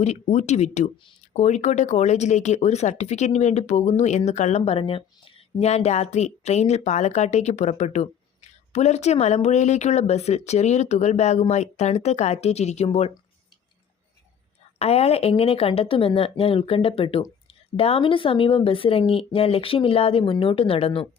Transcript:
ഊറ്റിവിറ്റു. കോഴിക്കോട്ടെ കോളേജിലേക്ക് ഒരു സർട്ടിഫിക്കറ്റിന് വേണ്ടി പോകുന്നു എന്ന് കള്ളം പറഞ്ഞ് ഞാൻ രാത്രി ട്രെയിനിൽ പാലക്കാട്ടേക്ക് പുറപ്പെട്ടു. പുലർച്ചെ മലമ്പുഴയിലേക്കുള്ള ബസ്സിൽ ചെറിയൊരു തുകൽ ബാഗുമായി തണുത്ത കാറ്റേറ്റിരിക്കുമ്പോൾ അയാളെ എങ്ങനെ കണ്ടെത്തുമെന്ന് ഞാൻ ഉത്കണ്ഠപ്പെട്ടു. ഡാമിനു സമീപം ബസ്സിറങ്ങി ഞാൻ ലക്ഷ്യമില്ലാതെ മുന്നോട്ട് നടന്നു.